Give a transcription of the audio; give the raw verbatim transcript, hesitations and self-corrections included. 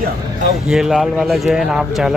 ये लाल वाला जो है नाफ झालर।